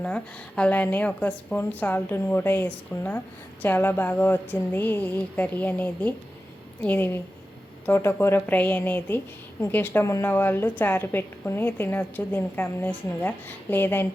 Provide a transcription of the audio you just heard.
అలానే ఒక స్పూన్ సాల్ట్ని కూడా వేసుకున్నా. చాలా బాగా వచ్చింది ఈ కర్రీ అనేది, ఇది తోటకూర ఫ్రై అనేది. ఇంక ఇష్టం ఉన్న వాళ్ళు చారు పెట్టుకుని తినొచ్చు దీని కాంబినేషన్గా, లేదంటే.